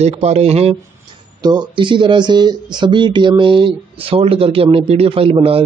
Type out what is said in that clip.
देख पा रहे हैं। तो इसी तरह से सभी TMA sold करके हमने PDF file बना।